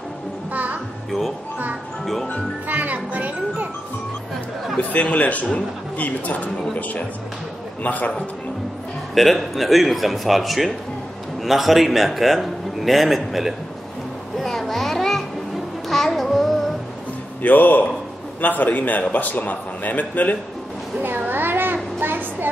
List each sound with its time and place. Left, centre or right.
0.5 s music: right
2.7 s music: right
4.7 s a man's voice: left
7.8 s a man's voice: left
9.1 s a man's voice: centre
14.4 s children playing: centre
15.9 s music: centre
17.4 s a man's voice: left
21.0 s a sound: right